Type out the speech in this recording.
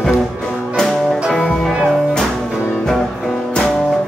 (no speech)